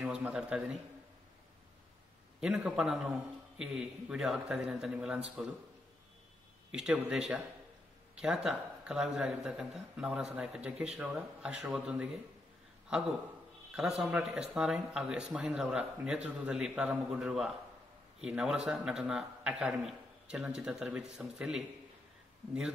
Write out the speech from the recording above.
ಶ್ರೀನಿವಾಸ್ ಮಾತಾಡ್ತಾ ಇದ್ದೀನಿ. ಏನಕ್ಕಪ್ಪ ನಾನು ಈ ವಿಡಿಯೋ ಹಾಕ್ತಾ ಇದ್ದೀನಿ ಅಂತ ನಿಮಗೆಲ್ಲ ಅನಿಸ್ಬೋದು. ಇಷ್ಟೇ ಉದ್ದೇಶ, ಖ್ಯಾತ ಕಲಾವಿದರಾಗಿರ್ತಕ್ಕಂಥ ನವರಸ ನಾಯಕ ಜಗ್ಗೇಶ್ರವರ ಆಶೀರ್ವಾದದೊಂದಿಗೆ ಹಾಗೂ ಕಲಾ ಸಾಮ್ರಾಟ್ ಎಸ್ ನಾರಾಯಣ್ ಹಾಗೂ ಎಸ್ ಮಹೇಂದ್ರ ಅವರ ನೇತೃತ್ವದಲ್ಲಿ ಪ್ರಾರಂಭಗೊಂಡಿರುವ ಈ ನವರಸ ನಟನಾ ಅಕಾಡೆಮಿ ಚಲನಚಿತ್ರ ತರಬೇತಿ ಸಂಸ್ಥೆಯಲ್ಲಿ.